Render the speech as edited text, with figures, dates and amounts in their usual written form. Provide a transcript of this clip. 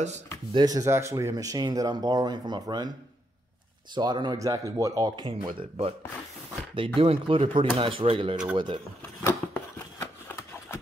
This is actually a machine that I'm borrowing from a friend, so I don't know exactly what all came with it, but they do include a pretty nice regulator with it.